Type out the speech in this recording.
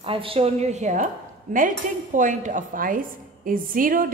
I have shown you here, melting point of ice is 0